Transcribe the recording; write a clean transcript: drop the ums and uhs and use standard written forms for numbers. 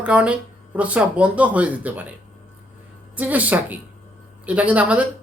কারণে প্রস্রাব বন্ধ হয়ে যেতে পারে। চিকিৎসা কি? এটা কিন্তু আমাদের।